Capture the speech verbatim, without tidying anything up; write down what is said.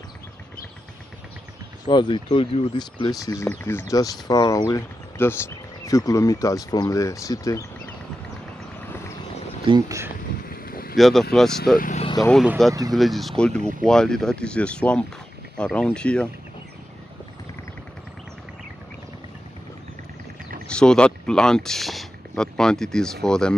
So as I told you, this place is it is just far away, just few kilometers from the city. I think the other place, the whole of that village is called Bukwali. That is a swamp around here. So that plant, that plant, it is for the